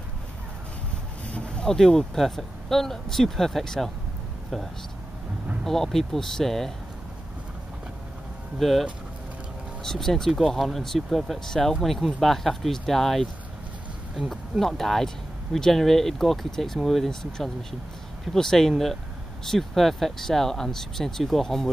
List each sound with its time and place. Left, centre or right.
1.3 s a sound: left
1.8 s speech: centre
5.6 s speech: centre
8.5 s speech: centre
9.8 s speech: centre